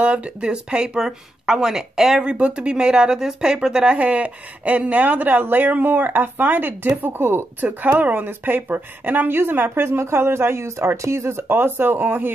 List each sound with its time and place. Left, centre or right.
0.0 s a woman's voice: right